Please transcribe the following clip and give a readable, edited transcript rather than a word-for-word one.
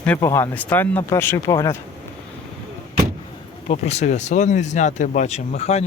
Непоганий стан на перший погляд. Попросив я салон відзняти, бачимо механіку.